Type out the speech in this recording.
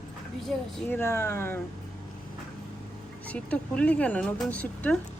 ভিজে গেছে। এরা সিটটা খুললি কেন, নতুন সিটটা?